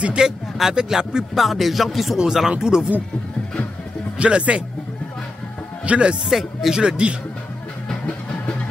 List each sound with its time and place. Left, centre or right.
0.2 s speech: centre
4.2 s speech: right
5.9 s speech: right
6.2 s speech: centre
6.8 s speech: centre